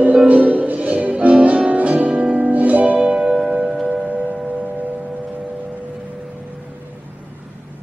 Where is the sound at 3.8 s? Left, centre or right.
Right.